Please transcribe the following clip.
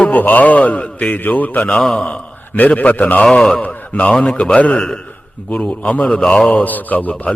بہال تیجو تنا نرپت ناتھ نانک ور، گرو امرداس کو بھل۔